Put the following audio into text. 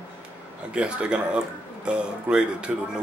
I guess they're gonna upgrade it to the new.